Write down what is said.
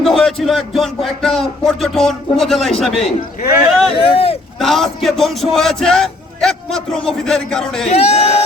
হয়েছিল একটা পর্যটন উপজেলা হিসাবে, তা আজকে ধ্বংস হয়েছে একমাত্র মফিজের কারণে।